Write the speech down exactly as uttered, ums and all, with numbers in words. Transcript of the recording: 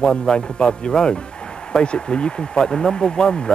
One rank above your own. Basically, you can fight the number one.